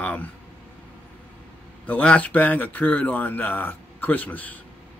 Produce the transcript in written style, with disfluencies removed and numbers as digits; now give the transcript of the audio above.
The last bang occurred on Christmas.